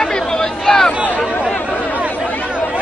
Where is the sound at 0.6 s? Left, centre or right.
Centre.